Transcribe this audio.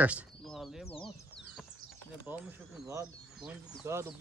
Valeu, bom. É bom mexer com gado, bom de gado.